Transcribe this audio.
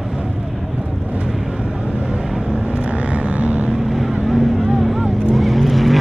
(no speech)